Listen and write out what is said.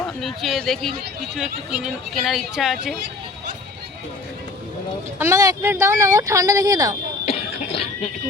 নিচে দেখি কিছু একটু কেনার ইচ্ছা আছে। আমাকে এক প্লেট দাও না গো, ঠান্ডা দেখিয়ে দাও।